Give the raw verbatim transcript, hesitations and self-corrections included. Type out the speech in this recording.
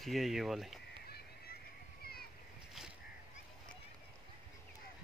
ये ये वाले।